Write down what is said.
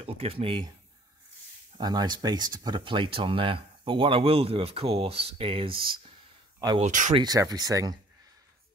It'll give me a nice base to put a plate on there. But what I will do, of course, is I will treat everything.